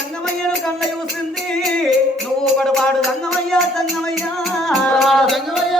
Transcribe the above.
సంగమయ్యను కళ్ళ చూసింది. నువ్వు పడపాడు సంగమయ్యా సంగమయ్యా.